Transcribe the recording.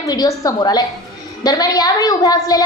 Video समोर आलाय. दरम्यान यावेळी उभ्या असलेल्या